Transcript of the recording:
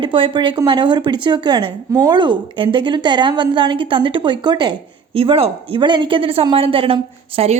പോയപ്പോഴേക്കും മനോഹർ പിടിച്ചു വെക്കുകയാണ്. മോളു, എന്തെങ്കിലും തരാൻ വന്നതാണെങ്കിൽ തന്നിട്ട് പോയിക്കോട്ടെ. ഇവളെനിക്കെന്തിന് സമ്മാനം തരണം? സരയു.